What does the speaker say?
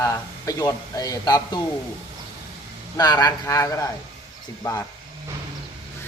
ไปหยอดไอ้ตามตู้ หน้าร้านค้าก็ได้10 บาท